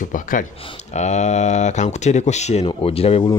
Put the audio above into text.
Kale kankuteereko show eno ogirabe bulungi.